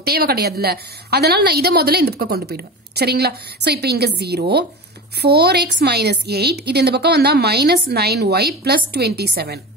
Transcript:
தேவை கிடையாதுல்ல. அதனால நான் இதை முதல்ல இந்த பக்கம் கொண்டு போயிடுவேன். சரிங்களா? ஸோ இப்போ இங்க 0 4x minus 8, இது இந்த பக்கம் வந்தா minus 9y plus 27.